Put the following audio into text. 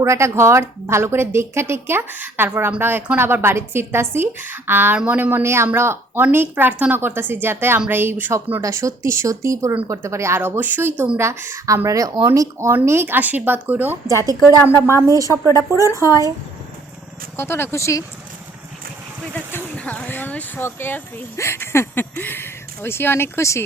পুরাটা ঘর ভালো করে দেখা টেকা তারপর আমরা এখন আবার বাড়িতে ফিরতাছি। আর মনে মনে আমরা অনেক প্রার্থনা করতেছি যাতে আমরা এই স্বপ্নটা সত্যি সত্যিই পূরণ করতে পারি। আর অবশ্যই তোমরা আমরা অনেক অনেক আশীর্বাদ করো যাতে করে আমরা মা মেয়ের স্বপ্নটা পূরণ হয়। কতটা খুশি? আমি অনেক শখে আছি। ঐশী অনেক খুশি।